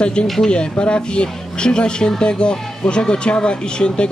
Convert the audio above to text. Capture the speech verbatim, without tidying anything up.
Dziękuję parafii Krzyża Świętego, Bożego Ciała i Świętego.